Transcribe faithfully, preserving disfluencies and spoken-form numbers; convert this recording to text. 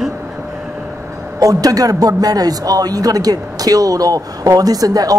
Oh, don't go to Broadmeadows. Oh, you gotta get killed, or, or this and that.